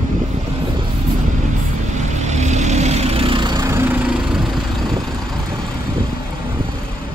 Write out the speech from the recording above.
(no speech)